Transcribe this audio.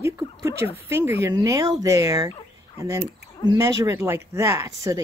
You could put your finger, your nail there, and then measure it like that so that